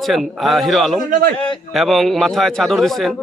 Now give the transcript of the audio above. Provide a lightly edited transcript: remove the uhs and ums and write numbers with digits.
Hero Alam এবং মাথায় চাদর দিচ্ছেন।